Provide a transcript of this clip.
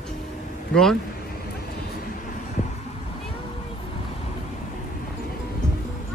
Go on.